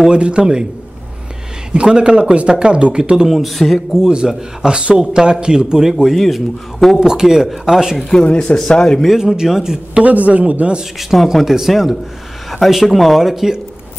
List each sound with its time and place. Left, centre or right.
0.1 s a man's voice: right
1.7 s a man's voice: right
3.3 s speech: centre
4.3 s a man's voice: centre
6.1 s speech: centre
7.0 s speech: centre
8.1 s speech: left
8.5 s speech: centre
9.3 s speech: centre
9.9 s a man's voice: right
11.0 s speech: centre